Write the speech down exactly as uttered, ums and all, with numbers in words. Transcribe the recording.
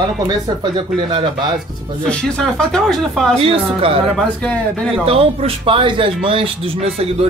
Lá no começo você fazia culinária básica, você fazia... Sushi, você até hoje eu faço. né? Isso, cara. Culinária básica é bem legal. Então, pros pais e as mães dos meus seguidores